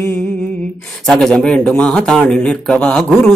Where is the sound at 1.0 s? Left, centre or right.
Centre.